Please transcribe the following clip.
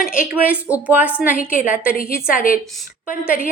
एक वेळेस उपवास नाही केला तरीही चालेल, पण तरी.